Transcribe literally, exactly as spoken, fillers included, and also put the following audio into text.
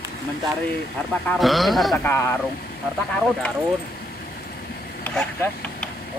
Mencari harta karun, eh, harta karung, harta karun. Karun. Oke, guys.